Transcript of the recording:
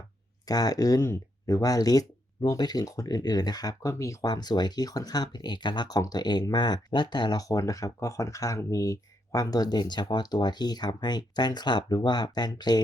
กาอึนหรือว่าลิสรวมไปถึงคนอื่นๆนะครับก็มีความสวยที่ค่อนข้างเป็นเอกลักษณ์ของตัวเองมาก และแต่ละคนนะครับก็ค่อนข้างมีความโดดเด่นเฉพาะตัวที่ทำให้แฟนคลับหรือว่าแฟนเพลง